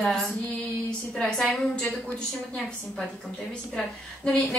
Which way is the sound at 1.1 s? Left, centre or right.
Centre.